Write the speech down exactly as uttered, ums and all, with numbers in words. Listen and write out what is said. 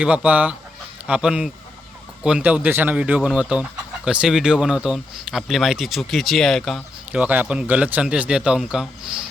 की बापा आपण कोणत्या उद्देशानं व्हिडिओ बनवत आहोत, कसे व्हिडिओ बनवत आहोत, आपली माहिती चुकीची आहे का किंवा काय आपण गलत संदेश देत आहोत का.